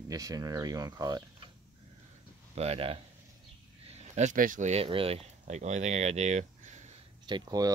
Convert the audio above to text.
Ignition, whatever you want to call it. But that's basically it, really. Like, only thing I gotta do is take the coil.